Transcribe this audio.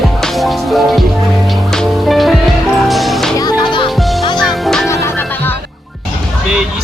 야, 나가 나가 나가 나가 나가. 네.